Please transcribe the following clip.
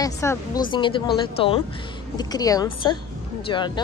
Essa blusinha de moletom de criança, Jordan.